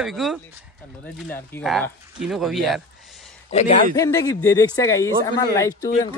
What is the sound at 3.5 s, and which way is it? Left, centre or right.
Speech, left.